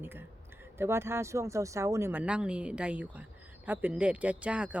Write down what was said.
นี่ค่ะ แต่ว่าถ้าช่วงเช้าๆ นี่มานั่งนี่ได้อยู่ค่ะ ถ้าเป็นแดดจ้าๆ ก็